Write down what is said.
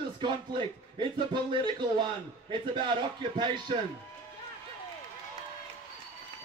Conflict. It's a political one. It's about occupation.